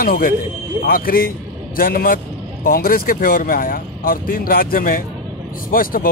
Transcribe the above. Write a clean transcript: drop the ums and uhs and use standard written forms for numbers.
हो गए थे। आखिरी जनमत कांग्रेस के फेवर में आया और 3 राज्य में स्पष्ट।